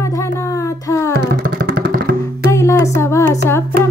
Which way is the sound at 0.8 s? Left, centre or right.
Centre.